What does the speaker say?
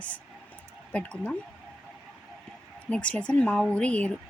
పెట్టుకుందాం. Next lesson మా ఊరి ఏరు.